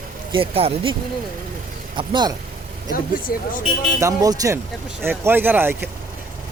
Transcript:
কে কার এটি? আপনার? দাম বলছেন? কয় গাড়া?